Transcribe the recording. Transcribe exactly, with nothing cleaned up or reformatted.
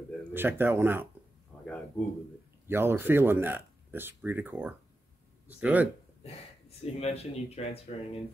Check that one out. I gotta Google it. Y'all are feeling that. Esprit de corps. It's good. So you mentioned you transferring in.